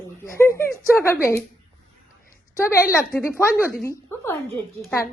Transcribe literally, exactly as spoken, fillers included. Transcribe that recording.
Choker બે ચો બે લગતી હતી, ફોન જોતી હતી. હું ફોન જોતી. તાન.